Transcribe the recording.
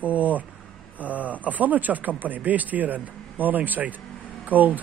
For a furniture company based here in Morningside called